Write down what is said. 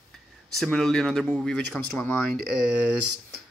Similarly, another movie which comes to my mind is